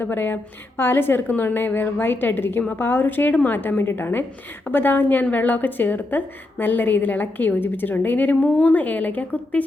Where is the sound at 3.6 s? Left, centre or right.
Left.